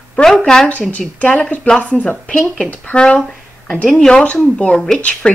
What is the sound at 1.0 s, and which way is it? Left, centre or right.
Speech, left.